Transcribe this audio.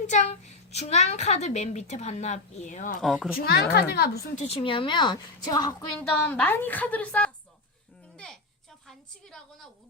장 중앙 카드 맨 밑에 반납이에요. 그렇구나. 중앙 카드가 무슨 뜻이냐면 제가 갖고 있던 많이 카드를 쌓았어. 근데 제가 반칙을 하거나.